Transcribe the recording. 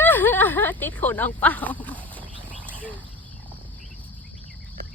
ติดขนอ่างเปา